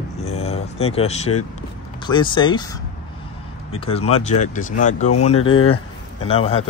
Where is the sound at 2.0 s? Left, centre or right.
Centre.